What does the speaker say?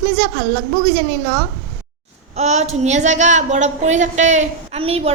যাই ভাল লাগব কিজানি ন? অঁ, ধুনীয়া জেগা, বৰফ পৰি থাকে। আমি।